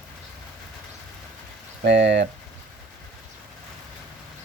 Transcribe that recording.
8.